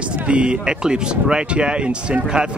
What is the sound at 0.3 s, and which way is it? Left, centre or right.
Speech, right.